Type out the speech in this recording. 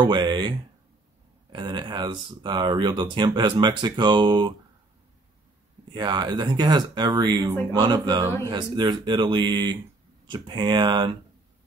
Norway, and then it has Rio del Tiempo. It has Mexico. Yeah, I think it has every one Like all the of them. There's Italy, Japan.